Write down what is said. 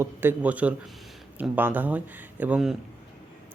প্রত্যেক বছর বাঁধা হয় এবং।